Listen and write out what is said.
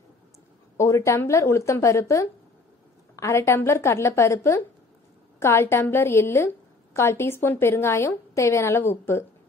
ஒரு டம்ளர் உளுத்தம் பருப்பு, அரை டம்ளர் கடலைப்பருப்பு, கால் டம்ளர் எள்ளு, கால் டீஸ்பூன் பெருங்காயம், தேவையான அளவு உப்பு.